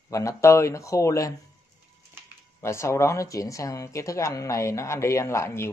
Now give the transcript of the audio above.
Và nó tơi, nó khô lên. Và sau đó nó chuyển sang cái thức ăn này, nó ăn đi ăn lại nhiều.